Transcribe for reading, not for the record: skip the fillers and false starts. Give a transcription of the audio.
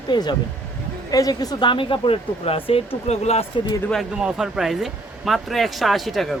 পেয়ে যাবেন। এই যে কিছু দামি কাপড়ের টুকরা আছে, এই টুকরাগুলো আজকে দিয়ে দেবো একদম অফার প্রাইসে, মাত্র 180 টাকা।